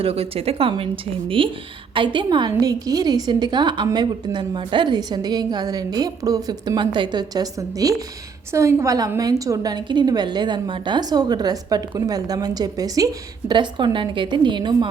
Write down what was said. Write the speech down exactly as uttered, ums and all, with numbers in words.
వచ్చి అయితే కామెంట్ చేయండి. అయితే మా అన్నయ్యకి రీసెంట్గా అమ్మాయి పుట్టిందనమాట. రీసెంట్గా ఏం కాదులేండి, ఇప్పుడు ఫిఫ్త్ మంత్ అయితే వచ్చేస్తుంది. సో ఇంక వాళ్ళ అమ్మాయిని చూడడానికి నేను వెళ్ళలేదనమాట. సో ఒక డ్రెస్ పట్టుకుని వెళ్దామని చెప్పేసి డ్రెస్ కొనడానికి అయితే నేను మా